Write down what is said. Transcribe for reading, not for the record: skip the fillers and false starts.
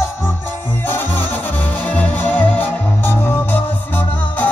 Botellas, el alcohol lo apasionaba.